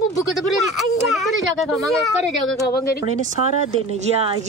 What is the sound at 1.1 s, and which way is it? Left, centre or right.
Speech, centre.